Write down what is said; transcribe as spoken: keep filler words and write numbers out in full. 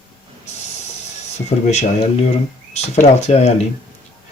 sıfır beşe ayarlıyorum. sıfır altıya ayarlayayım.